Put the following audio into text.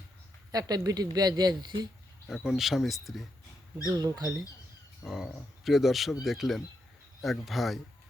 একটা বিটিক বিয়া দিয়ে দিছি। এখন স্বামী স্ত্রী দুজন খালি। ও, প্রিয় দর্শক, দেখলেন এক ভাই।